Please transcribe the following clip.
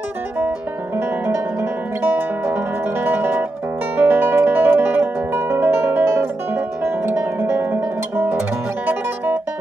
(no speech)